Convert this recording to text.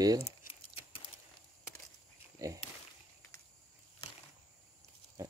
Nih.